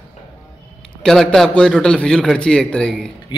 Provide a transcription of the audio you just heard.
क्या लगता है आपको ये टोटल फिजूल खर्ची है एक तरह की?